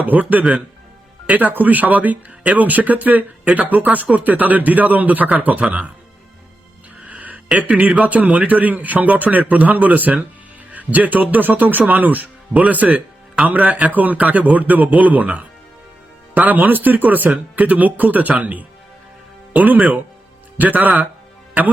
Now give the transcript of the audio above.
Vote দেবেন, এটা খুবই স্বাভাবিক এবং সেক্ষেত্রে এটা প্রকাশ করতে তাদের দ্বিধাদ্বন্দ্ব থাকার কথা না। একটি নির্বাচন মনিটরিং সংগঠনের প্রধান বলেছেন যে 14% মানুষ বলেছে আমরা এখন কাকে ভোট দেব বলবো না। তারা মনস্থির করেছেন কিন্তু মুখ খুলতে চাননি। অনুমেয় যে তারা এমন।